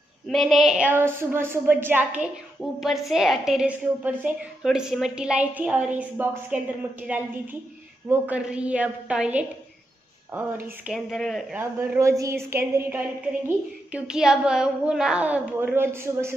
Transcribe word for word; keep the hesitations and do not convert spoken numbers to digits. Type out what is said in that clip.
मैंने सुबह सुबह जाके ऊपर से, टेरेस के ऊपर से थोड़ी सी मिट्टी लाई थी और इस बॉक्स के अंदर मिट्टी डाल दी थी। वो कर रही है अब टॉयलेट और इसके अंदर अब रोज ही इसके अंदर ही टॉयलेट करेंगी, क्योंकि अब वो ना रोज सुबह सुबह।